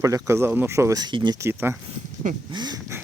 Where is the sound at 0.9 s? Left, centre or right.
Right.